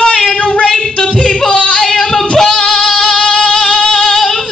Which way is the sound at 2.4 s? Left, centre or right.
Left.